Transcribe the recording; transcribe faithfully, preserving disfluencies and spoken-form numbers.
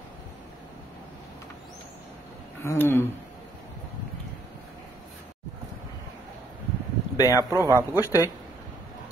Hum. Bem aprovado, gostei.